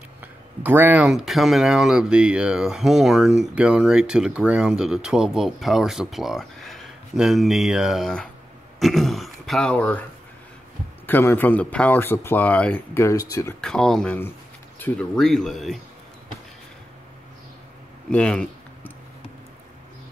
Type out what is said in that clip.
Ground coming out of the horn going right to the ground of the 12 volt power supply. Then the power coming from the power supply goes to the common, to the relay. Then